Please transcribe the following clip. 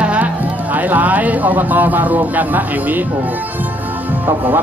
ฮะหลายๆอบตมารวมกันณแห่งนี้โอ้ ต้องบอกว่า